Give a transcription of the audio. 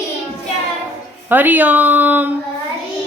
Hariom.